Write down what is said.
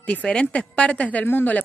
Diferentes partes del mundo le